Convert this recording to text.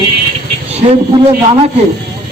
শেরপুরের রানাকে।